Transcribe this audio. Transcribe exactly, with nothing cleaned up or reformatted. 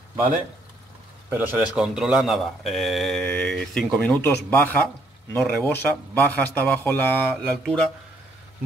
¿Vale? Pero se descontrola nada. Eh, cinco minutos, baja, no rebosa, baja hasta abajo la, la altura.